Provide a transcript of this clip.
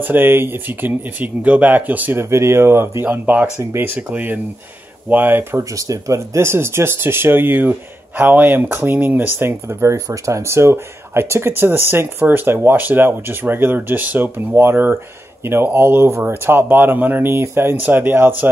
Today, if you can go back, you'll see the video of the unboxing basically and why I purchased it. But this is just to show you how I am cleaning this thing for the very first time. So I took it to the sink first. I washed it out with just regular dish soap and water, you know, all over, top, bottom, underneath, inside, the outside.